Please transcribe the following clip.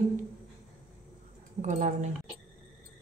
ଗଲା ନାଇଁ।